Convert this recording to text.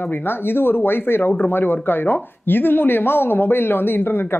அப்படின்னா இது ஒரு வைஃபை ரவுட்டர் மாதிரி ஒர்க் ஆயிரும். இது மூலியமா உங்க மொபைலில் வந்து இன்டர்நெட்.